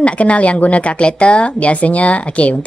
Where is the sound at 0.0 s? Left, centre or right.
Left.